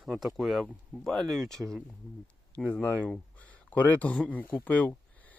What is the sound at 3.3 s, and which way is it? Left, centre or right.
Speech, centre.